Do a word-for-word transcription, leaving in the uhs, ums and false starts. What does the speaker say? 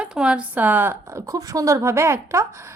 তোমার খুব সুন্দরভাবে একটা।